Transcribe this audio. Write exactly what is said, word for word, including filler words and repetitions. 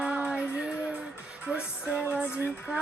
Весела дзвінка.